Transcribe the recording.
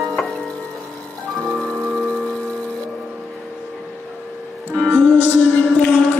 Who's in the back?